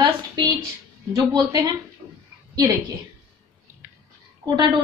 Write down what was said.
Rust peach जो बोलते हैं। ये देखिए कोटा।